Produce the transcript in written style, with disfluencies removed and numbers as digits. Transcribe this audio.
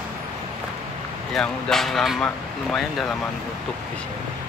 Yang udah lama, lumayan udah lama nutup di sini.